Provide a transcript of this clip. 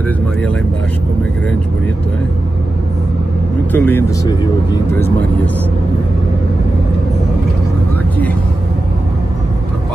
Três Marias lá embaixo, como é grande, bonito, é? Muito lindo esse rio aqui em Três Marias. Estamos aqui.